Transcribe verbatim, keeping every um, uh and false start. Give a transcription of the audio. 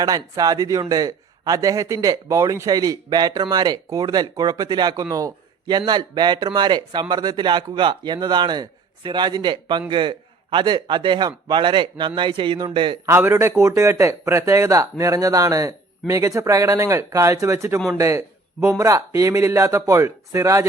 നേടാൻ സാധ്യതയുണ്ട്. അദ്ദേഹത്തിന്റെ ബൗളിംഗ് ശൈലി ബാറ്റർമാരെ കൂടുതൽ കുഴപ്പത്തിലാക്കുന്നു. എന്നാൽ ബാറ്റർമാരെ സമ്മർദ്ദത്തിലാക്കുക എന്നതാണ് സിറാജിന്റെ പങ്ക്. അത് അദ്ദേഹം വളരെ നന്നായി ചെയ്യുന്നുണ്ട്. അവരുടെ കൂട്ടുകെട്ട് പ്രത്യേകത നിറഞ്ഞതാണ്. മികച്ച പ്രകടനങ്ങൾ കാഴ്ചവെച്ചിട്ടുമുണ്ട്. ബുംറ ടീമിലില്ലാത്തപ്പോൾ സിറാജ്.